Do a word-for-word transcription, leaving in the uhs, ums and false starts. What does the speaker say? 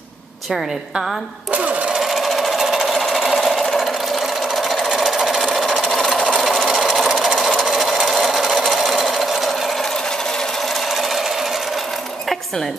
Turn it on. Excellent.